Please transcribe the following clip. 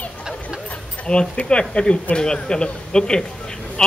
আমার থেকেও এক কাঠি উপরে। চলো, ওকে।